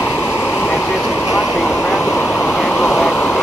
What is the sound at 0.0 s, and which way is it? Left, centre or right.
Vehicle, left.